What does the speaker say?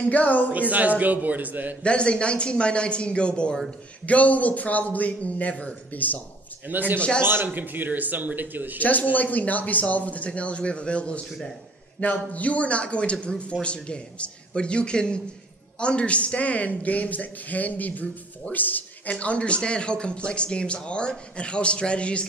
And Go is What size Go board is that? That is a 19 by 19 Go board. Go will probably never be solved. Unless you have a quantum computer or some ridiculous shit. Chess will likely not be solved with the technology we have available today. Now, you are not going to brute force your games, but you can understand games that can be brute forced and understand how complex games are and how strategies